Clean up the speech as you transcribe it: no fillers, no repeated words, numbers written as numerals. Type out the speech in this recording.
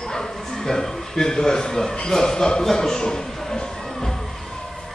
Так, теперь давай сюда. Сюда, сюда, куда пошел?